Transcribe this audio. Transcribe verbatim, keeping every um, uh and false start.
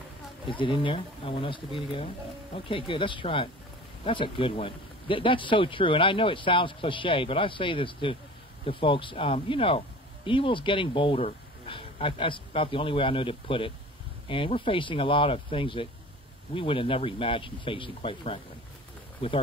Is it in there? I want us to be together. Okay, good. Let's try it. That's a good one. Th- that's so true. And I know it sounds cliche, but I say this to, to folks. Um, you know, evil's getting bolder. I, that's about the only way I know to put it. And we're facing a lot of things that we would have never imagined facing, quite frankly, with our